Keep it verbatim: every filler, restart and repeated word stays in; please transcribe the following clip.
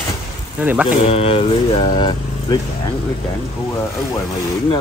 Cái này bắt cái gì? Lý lý cảng, lý cảng của ở ngoài ngoài biển đó.